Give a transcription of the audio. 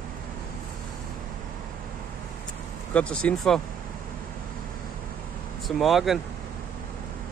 Kurzes Info zum Morgen.